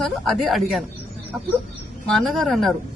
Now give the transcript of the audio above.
అదే అడిగాను. అప్పుడు మా అన్నగారు అన్నారు,